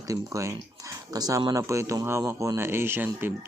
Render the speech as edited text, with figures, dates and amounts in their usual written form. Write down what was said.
Coin. Kasama na po itong hawak ko na Asian 50.